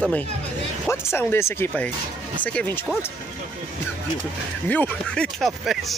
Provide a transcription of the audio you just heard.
Também. Quanto que sai um desse aqui, pai? Esse aqui é 20 conto? Mil. Mil? Eita peste.